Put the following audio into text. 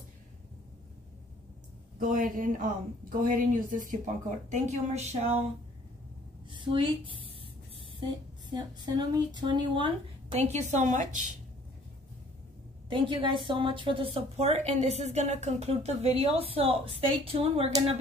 Go ahead and use this coupon code. Thank you, Michelle. Sweet Cinnamon 21. Thank you so much. Thank you guys so much for the support. And this is gonna conclude the video. So stay tuned. We're gonna be